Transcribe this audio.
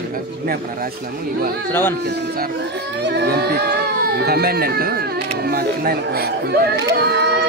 విజ్ఞాపన రాసినాము. ఇవాళ Shravan sir MP commandant మా చిన్న.